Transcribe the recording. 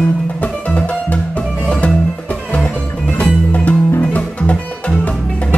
(no speech)